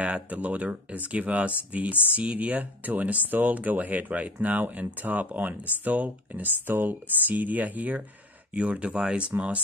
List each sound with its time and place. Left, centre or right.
0.0 s speech: right